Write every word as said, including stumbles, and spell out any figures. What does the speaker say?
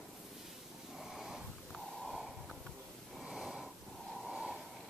(no speech)